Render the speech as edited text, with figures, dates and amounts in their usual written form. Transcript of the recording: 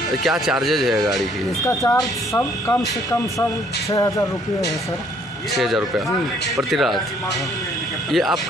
क्या चार्जेज है गाड़ी की? इसका चार्ज सब कम से कम सब 6000 रुपये है सर। 6000 रुपया प्रति रात। ये आप।